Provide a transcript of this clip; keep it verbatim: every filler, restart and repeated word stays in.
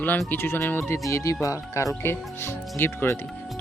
আমি কিছু জনের মধ্যে দিয়ে দিই বা কারোকে গিফট করে দিই।